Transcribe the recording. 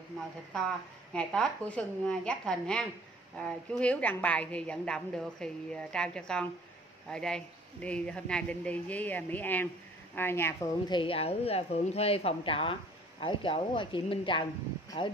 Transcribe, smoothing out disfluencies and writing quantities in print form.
Nồi thịt kho ngày Tết của xuân Giáp Thìn ha. Chú Hiếu đăng bài thì vận động được thì trao cho con. Ở đây đi, hôm nay Linh đi với Mỹ An. Nhà Phượng thì ở Phượng thuê phòng trọ ở chỗ chị Minh Trần ở.